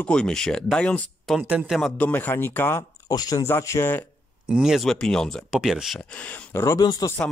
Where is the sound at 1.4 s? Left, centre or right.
Right.